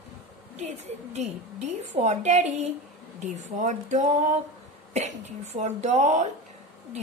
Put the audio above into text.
D, D, D for daddy, D for dog, D for doll, D.